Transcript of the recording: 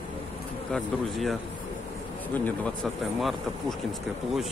Так, друзья, сегодня 20 марта, Пушкинская площадь.